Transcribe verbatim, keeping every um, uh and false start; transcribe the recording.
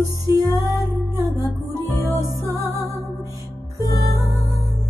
Luciérnaga curiosa.